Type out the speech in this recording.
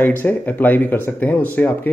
से अप्लाई भी कर सकते हैं, उससे आपके।